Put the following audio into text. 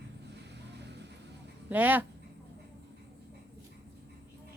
แล้ว